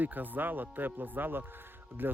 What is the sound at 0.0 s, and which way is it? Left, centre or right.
Speech, right.